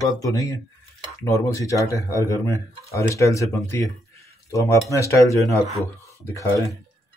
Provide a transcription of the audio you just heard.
बात तो नहीं है, नॉर्मल सी चाट है, हर घर में हर स्टाइल से बनती है। तो हम अपना स्टाइल जो है ना आपको दिखा रहे हैं।